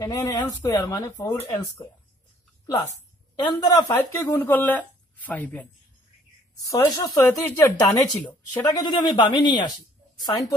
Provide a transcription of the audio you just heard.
N N N square মানে 4n square plus N দ্বারা 5 কে গুণ করলে 5n। 636 যে ডানে ছিল সেটাকে যদি আমি বামে নিয়ে আসি, সাইন।